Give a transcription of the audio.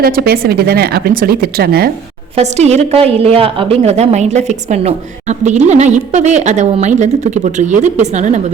ஏதாச்சும் பேச வேண்டியதானே அப்படின்னு சொல்லி திட்டுறாங்க. ஃபர்ஸ்ட் இருக்கா இல்லையா அப்படிங்கிறத மைண்ட்ல ஃபிக்ஸ் பண்ணும். அப்படி இல்லைன்னா இப்பவே அதை உன் மைண்ட்ல இருந்து தூக்கி போட்டுரு. எது பேசினாலும் நம்ம.